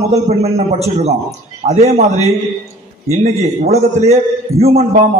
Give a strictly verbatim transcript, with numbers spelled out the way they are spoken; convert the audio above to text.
முதல் பெண்மணி நம்ம படிச்சுட்டு இருக்கோம். அதே மாதிரி இன்னைக்கு உலகத்திலேயே ஹியூமன் பாம்.